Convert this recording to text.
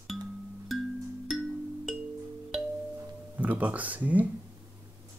Kdopak jsi?